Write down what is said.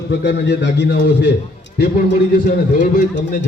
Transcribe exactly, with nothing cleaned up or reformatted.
પ્રકારના જે દાગીનાઓ છે તે પણ મળી જશે. અને ધવલભાઈ, તમને.